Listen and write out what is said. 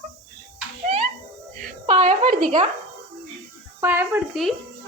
पाया पडती का? पाया पडती.